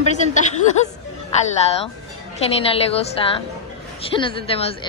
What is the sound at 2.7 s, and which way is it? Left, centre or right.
A woman's voice, centre.